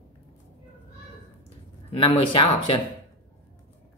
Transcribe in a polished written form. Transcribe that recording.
56 học sinh.